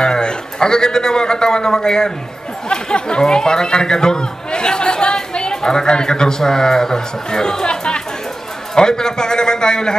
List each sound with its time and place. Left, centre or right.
0.0 s a man's voice: left